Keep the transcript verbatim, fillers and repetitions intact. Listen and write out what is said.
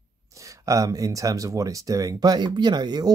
Um, in terms of what it's doing. But, it, you know, it all